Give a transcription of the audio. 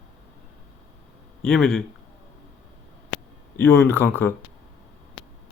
Yemedi. İyi oyundu kanka.